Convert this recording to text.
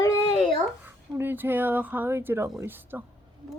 뭐예요? 우리 재아가 가위질하고 있어.